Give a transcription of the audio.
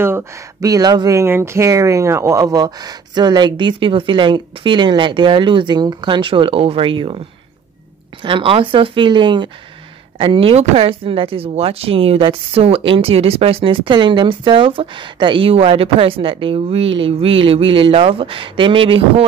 To be loving and caring or whatever. So like these people feeling like they are losing control over you. I'm also feeling a new person that is watching you, that's so into you. This person is telling themselves that you are the person that they really, really, really love. They may be holding